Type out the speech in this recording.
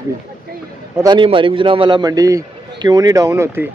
पता नहीं हमारी गुजरांवाला मंडी क्यों नहीं डाउन होती।